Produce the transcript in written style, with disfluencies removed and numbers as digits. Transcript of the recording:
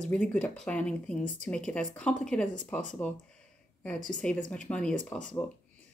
Really good at planning things to make it as complicated as possible, to save as much money as possible.